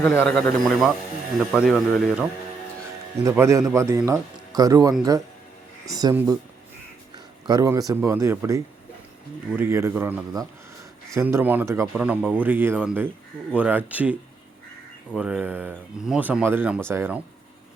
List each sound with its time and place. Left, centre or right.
0.0 s speech: centre
3.2 s speech: centre
7.4 s speech: centre